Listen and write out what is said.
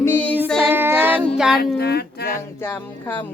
มีแสงจันทร์ ยังจำคำ